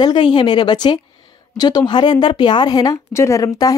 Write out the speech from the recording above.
गई हैं मेरे बच्चे। जो तुम्हारे अंदर प्यार है ना, जो नरमता है।